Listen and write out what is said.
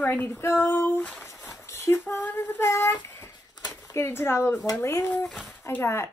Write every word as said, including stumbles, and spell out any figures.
Where I need to go. Coupon in the back. Get into that a little bit more later. I got